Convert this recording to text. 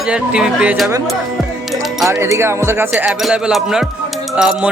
TV পেয়ে যাবেন। আর এদিকে আমাদের কাছে অ্যাভেলেবেল আপনার।